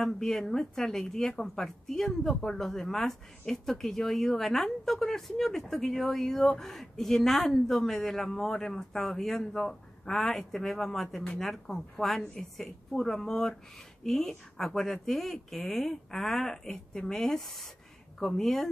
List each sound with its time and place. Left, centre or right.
0.0 s a woman's voice: centre